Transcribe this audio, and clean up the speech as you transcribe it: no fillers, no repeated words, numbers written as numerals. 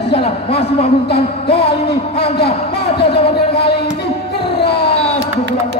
Sana masih mampu bertahan. Kali ini angka pada zaman kali ini keras pukulan.